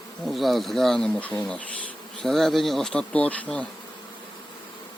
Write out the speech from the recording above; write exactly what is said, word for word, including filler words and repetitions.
Ну, зараз глянемо, що у нас всередині остаточно.